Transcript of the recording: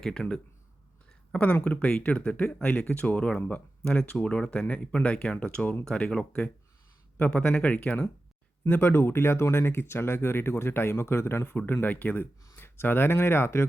ആക്കിയിട്ടുണ്ട്. അപ്പോൾ നമുക്കൊരു പ്ലേറ്റ് എടുത്തിട്ട് അതിലേക്ക് ചോറ് വിളമ്പാം. നല്ല ചൂടോടെ തന്നെ ഇപ്പം ഉണ്ടാക്കിയാണ് കേട്ടോ ചോറും കറികളൊക്കെ. ഇപ്പോൾ അപ്പം തന്നെ കഴിക്കുകയാണ്. ഇന്നിപ്പോൾ ഡ്യൂട്ടി ഇല്ലാത്തതുകൊണ്ട് തന്നെ കിച്ചണിലൊക്കെ കയറിയിട്ട് കുറച്ച് ടൈമൊക്കെ എടുത്തിട്ടാണ് ഫുഡ് ഉണ്ടാക്കിയത്. സാധാരണ അങ്ങനെ രാത്രിയൊക്കെ.